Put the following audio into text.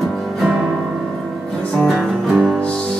'Cause it's